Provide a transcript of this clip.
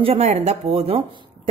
கொஞ்சமாக இருந்தால் போதும்.